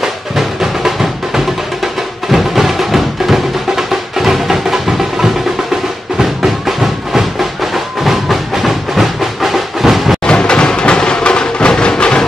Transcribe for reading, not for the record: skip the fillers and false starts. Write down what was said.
(no speech)